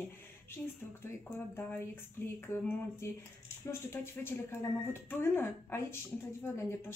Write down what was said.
Și instructorii cu răbdare explică multe, nu știu, toate fricile care le-am avut până aici, într-adevăr le-am depășit.